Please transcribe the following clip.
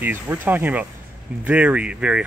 We're talking about very, very